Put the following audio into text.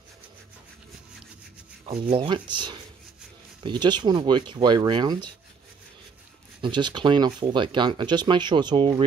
A light, but you just want to work your way around and just clean off all that gunk and just make sure it's all